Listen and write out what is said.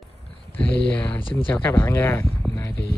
Thì xin chào các bạn nha. Hôm nay thì